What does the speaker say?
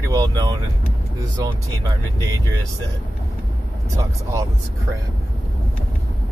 Well known in his own team, Armed and Dangerous, that talks all this crap.